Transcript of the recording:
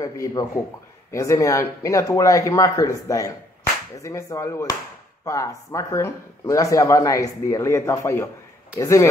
People cook. You see me, and me not too like the mackerel style. You see me, so alone pass mackerel. Me just say have a nice day later for you. You see me?